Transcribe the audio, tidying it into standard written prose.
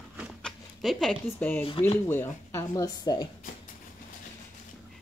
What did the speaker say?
They packed this bag really well, I must say.